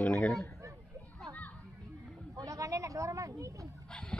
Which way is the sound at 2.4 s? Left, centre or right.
Right.